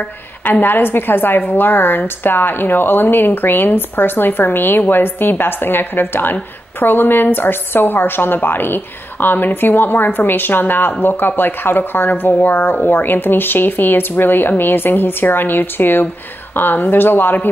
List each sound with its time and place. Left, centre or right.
0.4 s a woman's voice: left